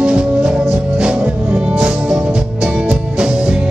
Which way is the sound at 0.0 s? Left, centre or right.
Centre.